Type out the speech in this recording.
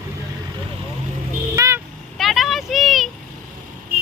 Tata মাসি।